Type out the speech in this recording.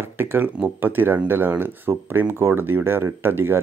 Article 32-ലാണ് supreme കോടതിയുടെ writ അധികാരം.